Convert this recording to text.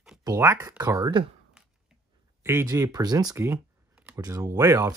Black card, AJ Pierzynski, which is way off.